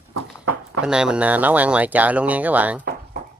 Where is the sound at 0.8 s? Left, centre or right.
Centre.